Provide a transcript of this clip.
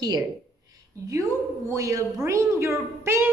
Here. You will bring your